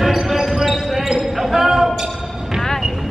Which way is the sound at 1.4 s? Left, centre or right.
Centre.